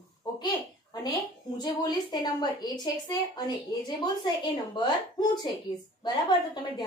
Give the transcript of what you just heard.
Okay, અને હું જે બોલીશ તે નંબર એ છેકશે અને એ જે બોલશે એ નંબર હું છેકીશ, બરાબર? તો તમે ધ્યાન.